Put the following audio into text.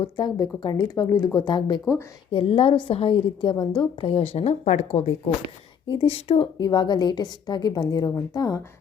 ಗೊತ್ತಾಗಬೇಕು, ಖಂಡಿತವಾಗ್ಲೂ ಇದು ಗೊತ್ತಾಗಬೇಕು. ಎಲ್ಲರೂ ಸಹ ಈ ರೀತಿಯ ಒಂದು ಪ್ರಯೋಜನ ಪಡ್ಕೋಬೇಕು. ಇದಿಷ್ಟು ಇವಾಗ ಲೇಟೆಸ್ಟಾಗಿ ಬಂದಿರುವಂಥ.